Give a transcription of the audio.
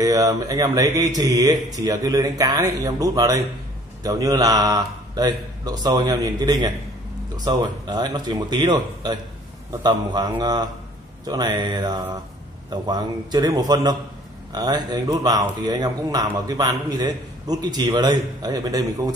Thì anh em lấy cái chì ấy, chỉ ở cái lưới đánh cá ấy, anh em đút vào đây, kiểu như là đây, độ sâu anh em nhìn cái đinh này, độ sâu này, đấy, nó chỉ một tí thôi. Đây, nó tầm khoảng chỗ này là tầm khoảng chưa đến 1 phân đâu. Đấy, thì anh đút vào thì anh em cũng làm ở cái van cũng như thế, đút cái chì vào đây. Đấy, ở bên đây mình không.